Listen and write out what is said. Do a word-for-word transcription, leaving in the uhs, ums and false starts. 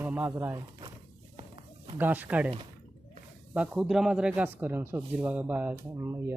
মাজরায় ঘাস কাটেন বা ক্ষুদ্র মাজরায় কাজ করেন, সবজির বাগান বা ইয়ে।